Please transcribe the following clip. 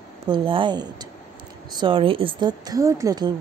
Polite. Sorry is the third little